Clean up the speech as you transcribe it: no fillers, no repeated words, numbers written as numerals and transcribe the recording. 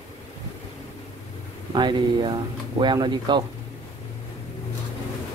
Nay thì cô em nó đi câu.